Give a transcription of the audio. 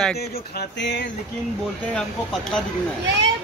जो खाते हैं लेकिन बोलते हैं हमको पतला दिखना है।